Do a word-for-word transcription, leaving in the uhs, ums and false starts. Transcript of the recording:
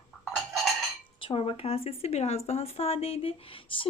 Çorba kasesi biraz daha sadeydi. Şimdi